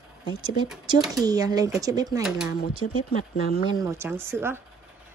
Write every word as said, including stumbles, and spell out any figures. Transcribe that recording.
Đấy, chiếc bếp trước khi lên cái chiếc bếp này là một chiếc bếp mặt men màu trắng sữa.